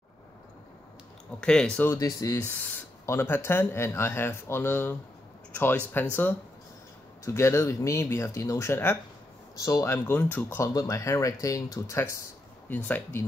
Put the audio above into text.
Okay, so this is Honor Pad 10 and I have Honor Choice Pencil. Together with me, we have the Notion app. So I'm going to convert my handwriting to text inside the